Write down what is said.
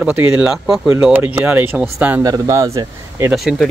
Serbatoio dell'acqua, quello originale, diciamo standard base, è da 100